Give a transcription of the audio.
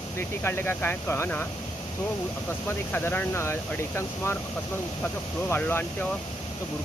प्लेटी काडले काय कांय कळना. सो अकस्मात एक सादारण 2:30 सुमार अकस्मात उदकाचो फ्लो वाडलो आनी तो भुरगो.